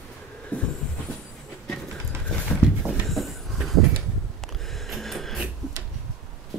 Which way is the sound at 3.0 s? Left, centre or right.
Centre.